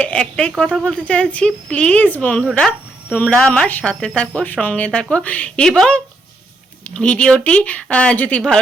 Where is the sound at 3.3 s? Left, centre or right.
Centre.